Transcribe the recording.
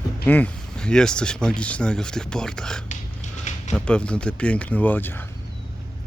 Jest coś magicznego w tych portach. Na pewno te piękne łodzie.